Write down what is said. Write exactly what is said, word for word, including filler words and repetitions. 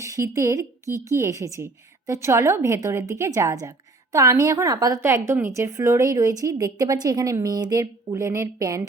শীতের কি কি এসেছে। তো চলো ভেতরের দিকে যাওয়া যাক। তো আমি এখন আপাতত একদম নিচের ফ্লোরেই রয়েছি। দেখতে পাচ্ছি এখানে মেয়েদের উলেনের প্যান্ট।